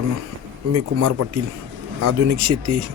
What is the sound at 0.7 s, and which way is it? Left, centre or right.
Speech, right.